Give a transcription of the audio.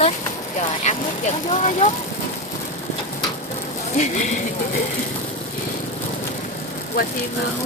Trời, ăn hết chừng. Vô vô. Quay phim luôn.